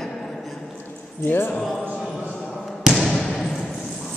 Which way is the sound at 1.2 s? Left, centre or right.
Left.